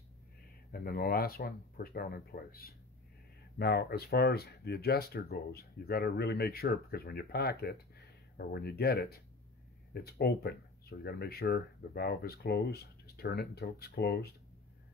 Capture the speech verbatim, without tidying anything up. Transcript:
And then the last one, push down in place. Now, as far as the adjuster goes, you've got to really make sure, because when you pack it, or when you get it, it's open. So you got to make sure the valve is closed. Just turn it until it's closed.